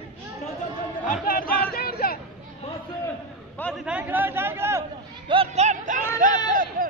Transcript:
ہٹ جا، ہٹ جا، ہٹ جا، ہٹ جا۔ بس، اتھے کھڑا، اتھے کھڑا۔ کر، کر، کر، کر، کر۔